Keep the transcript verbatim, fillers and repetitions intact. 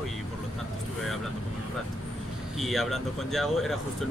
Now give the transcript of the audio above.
Y por lo tanto estuve hablando con él un rato. Y hablando con Yago era justo el